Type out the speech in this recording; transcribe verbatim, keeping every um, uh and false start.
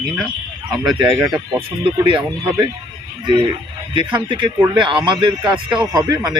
না, আমরা জায়গাটা পছন্দ করি এমনভাবে যে যেখান থেকে করলে আমাদের কাজটাও হবে, মানে।